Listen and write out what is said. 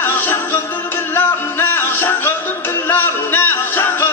A little bit louder now. A little bit louder now.